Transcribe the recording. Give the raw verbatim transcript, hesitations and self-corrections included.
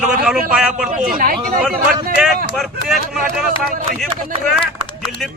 घालून पाया पडतो, पण प्रत्येक प्रत्येक माझ्याला सांगतो, ही कुत्र दिल्लीत.